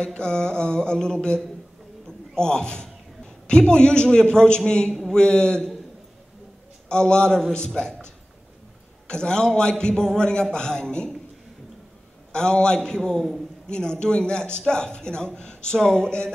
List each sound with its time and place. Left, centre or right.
0.0 s a man's voice: centre
2.0 s a sound: centre
3.4 s a man's voice: centre
6.9 s a man's voice: centre
12.3 s a man's voice: centre